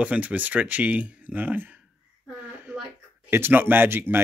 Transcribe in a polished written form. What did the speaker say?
Elephants with stretchy, no? Like It's not magic.